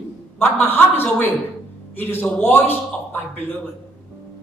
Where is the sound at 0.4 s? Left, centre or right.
Left.